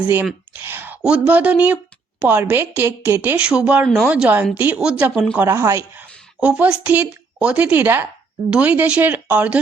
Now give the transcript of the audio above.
উদ্বোধনী পর্বে কেক কেটে সুবর্ণ জয়ন্তী উদযাপন করা হয়। উপস্থিত অতিথিরা দুই দেশের অর্ধ।